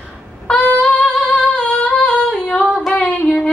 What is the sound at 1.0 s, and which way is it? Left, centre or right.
Singing, left.